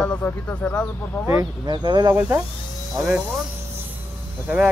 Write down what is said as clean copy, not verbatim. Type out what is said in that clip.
Los ojitos cerrados, por favor. Sí, ¿me doy la vuelta? A ver. Por favor. Pues a ver.